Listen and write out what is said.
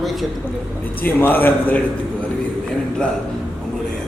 முயற்சி எடுத்துக் கொண்டிருக்கிறோம். நிச்சயமாக முதலிடத்துக்கு வருவீர்கள். ஏனென்றால் உங்களுடைய